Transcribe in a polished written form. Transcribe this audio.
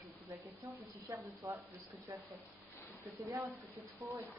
Je vous pose la question, je suis fière de toi, de ce que tu as fait. Est-ce que c'est bien? Est-ce que c'est trop? Est-ce